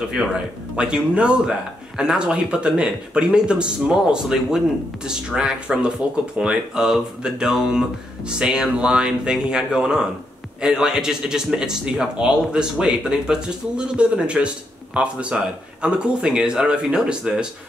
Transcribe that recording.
Feel right. Like, you know that. And that's why he put them in. But he made them small so they wouldn't distract from the focal point of the dome sand line thing he had going on. And like it's you have all of this weight, but then he puts just a little bit of an interest off to the side. And the cool thing is, I don't know if you noticed this,